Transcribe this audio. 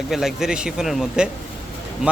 থাকবে লাক্সারি শিফনের মধ্যে।